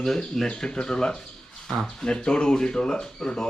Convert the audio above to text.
ഇത് നെറ്റിട്ടിട്ടുള്ള നെറ്റോട് കൂടിയിട്ടുള്ള ഒരു ഡോർ.